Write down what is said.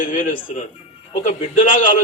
5,000 ఇస్తున్నాడు. ఒక బిడ్డలాగా.